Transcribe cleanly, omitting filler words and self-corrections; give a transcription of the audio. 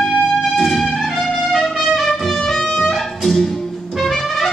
(no speech)